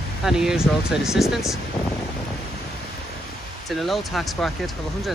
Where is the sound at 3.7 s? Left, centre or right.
Centre.